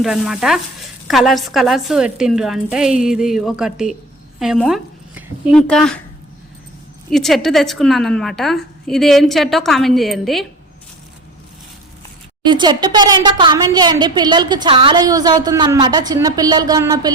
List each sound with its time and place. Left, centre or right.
0.0 s a woman's voice: centre
7.1 s a woman's voice: centre
12.5 s a woman's voice: centre